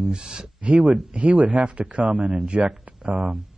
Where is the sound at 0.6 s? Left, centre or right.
Right.